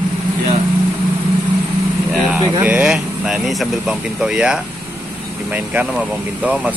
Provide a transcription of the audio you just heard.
Ya. Ya, oke. Nah, ini sambil Bang Pinto ya. Dimainkan sama Bang Pinto, Mas.